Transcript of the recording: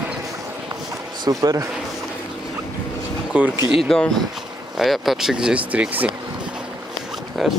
Super. Kurki idą, a ja patrzę, gdzie jest Trixie.